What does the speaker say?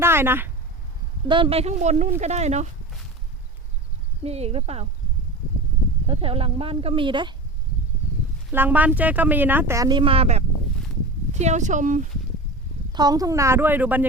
ได้นะ เดินไปข้างบนนู่นก็ได้เนาะ มีอีกหรือเปล่า แถวแถวหลังบ้านก็มีด้วย หลังบ้านเจ๊ก็มีนะ แต่อันนี้มาแบบ เที่ยวชม ท้องทุ่งนาด้วยดูบรรยา